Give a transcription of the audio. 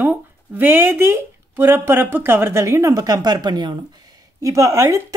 வேதி புறப்பரப்பு கவர்தலையும் நம்ம கம்பேர் பண்ணி ஆகணும். இப்போ அழுத்த